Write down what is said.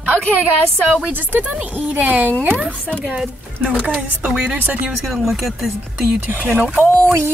Okay guys, so we just got done eating. So good. No guys, the waiter said he was going to look at the YouTube channel. Oh.